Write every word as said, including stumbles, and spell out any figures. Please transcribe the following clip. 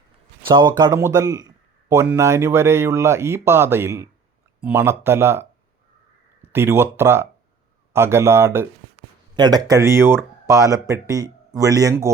ചാവക്കാട് മുതൽ പൊന്നാനി വരെയുള്ള ഈ പാതയിൽ മണത്തല, തിരുവത്ര, അകലാട്, എടക്കഴിയൂർ, പാലപ്പെട്ടി, വെളിയങ്കോട്.